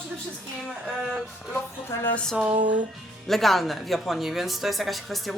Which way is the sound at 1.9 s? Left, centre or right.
Left.